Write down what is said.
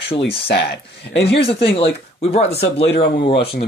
Actually sad. And here's the thing, like, we brought this up later on when we were watching the